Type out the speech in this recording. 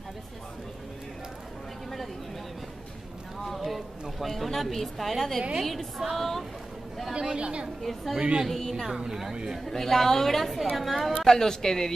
A ver si es. ¿Quién me lo dice? No. Venga, una pista. Era de Tirso de Molina. Muy Tirso de Molina. bien, Tirso de Molina, muy bien. Y la obra se llamaba... Los que